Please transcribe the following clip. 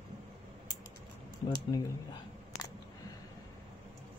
बस निकल गया।